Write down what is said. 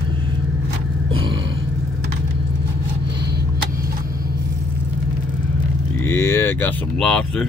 Yeah, got some lobster.